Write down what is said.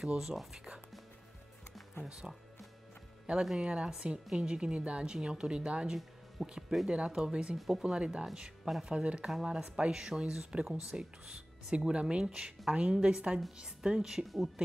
Filosófica. Olha só. Ela ganhará assim em dignidade e em autoridade, o que perderá talvez em popularidade, para fazer calar as paixões e os preconceitos. Seguramente ainda está distante o